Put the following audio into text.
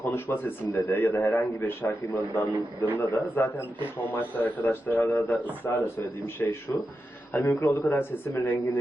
Konuşma sesimde de ya da herhangi bir şarkı mırıldandığımda da zaten bütün tonmeister arkadaşlara da ısrarla söylediğim şey şu. Hani mümkün olduğu kadar sesimin rengini